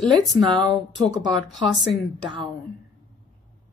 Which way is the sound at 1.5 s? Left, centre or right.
Left.